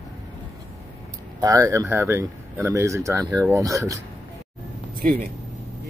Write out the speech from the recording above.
I am having an amazing time here at Walmart. Excuse me.